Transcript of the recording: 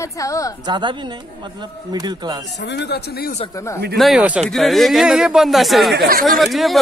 अच्छा हो। ज्यादा भी नहीं, मतलब मिडिल क्लास। सभी में तो अच्छा नहीं हो सकता ना। नहीं हो सकता। ये बंदा सही था। ये।